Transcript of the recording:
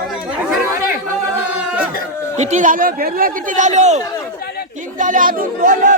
किती झालो फेरलो? किती झालो? तीन झाले, अजून दोन.